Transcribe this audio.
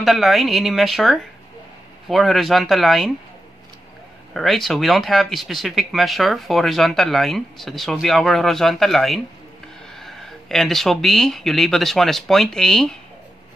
Line, any measure for horizontal line. Alright, so we don't have a specific measure for horizontal line. So this will be our horizontal line. And this will be, you label this one as point A.